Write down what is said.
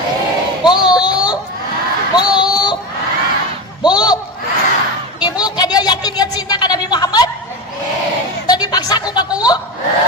Bu, Bu, Bu, Ibu ka dia yakin dia cinta ka Nabi Muhammad? Teu dipaksa ku Pak Kuwu?